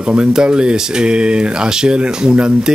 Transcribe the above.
Comentarles, ayer un